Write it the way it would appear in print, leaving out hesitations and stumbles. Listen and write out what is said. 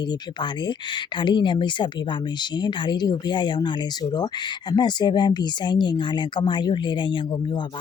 တွေဖြစ်ပါတယ်။ဒါလေးနဲ့မိတ်ဆက်ပေးပါမယ်ရှင်။ဒါလေးတွေကိုဘယ်ကရောင်းတာလဲဆိုတော့အမှတ် 7B စိုင်းငင်5လမ်းကမာရွတ်လှည်းတန်းရန်ကုန်မြို့ပါ။